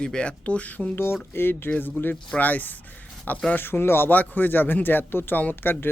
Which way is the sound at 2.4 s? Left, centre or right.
Left.